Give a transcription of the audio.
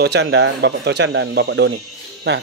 Tocan dan Bapak Doni. Nah,